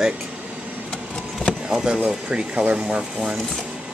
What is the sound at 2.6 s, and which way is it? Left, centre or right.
Speech, right.